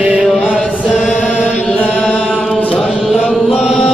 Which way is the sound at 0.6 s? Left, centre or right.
Centre.